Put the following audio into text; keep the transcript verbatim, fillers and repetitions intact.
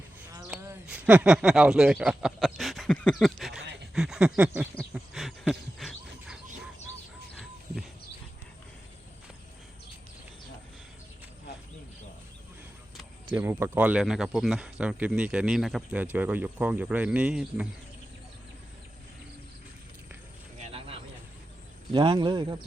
เอาเลย เอาเลย เตรียมอุปกรณ์แล้วนะครับผมนะสำหรับคลิปนี้แค่นี้นะครับเดี๋ยวช่วยก็ยกข้องยกไรนิดนึง ไงล้างหน้าไหมยัง ย่างเลยครับ